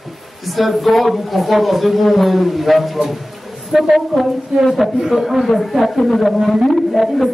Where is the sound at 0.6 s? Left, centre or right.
Centre.